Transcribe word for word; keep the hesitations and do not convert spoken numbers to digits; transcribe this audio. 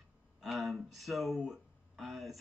Um, so, uh,